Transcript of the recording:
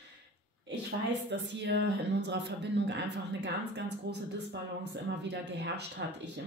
Ich weiß, dass hier in unserer Verbindung einfach eine ganz, ganz große Disbalance immer wieder geherrscht hat. Ich